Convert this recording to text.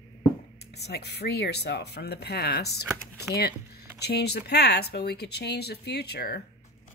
It's like free yourself from the past. You can't change the past, but we could change the future.